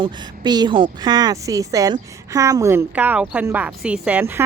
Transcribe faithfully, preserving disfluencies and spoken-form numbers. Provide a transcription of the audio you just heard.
ปี หกห้า สี่แสนห้าหมื่นเก้าพัน บาท สี่แสนห้า